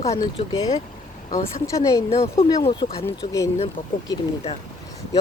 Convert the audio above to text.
가는 쪽에 상천에 있는 호명호수 가는 쪽에 있는 벚꽃길입니다.